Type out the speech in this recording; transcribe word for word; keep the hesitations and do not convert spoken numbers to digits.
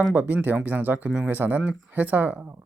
법인 대형 비상장 금융회사는 회사.